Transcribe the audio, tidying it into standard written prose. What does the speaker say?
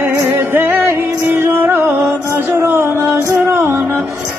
De mi llorona, llorona, llorona.